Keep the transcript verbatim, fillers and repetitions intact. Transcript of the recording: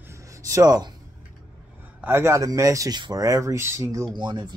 So, I got a message for every single one of you.